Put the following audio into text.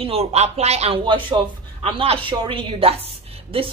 Apply and wash off. I'm not assuring you that this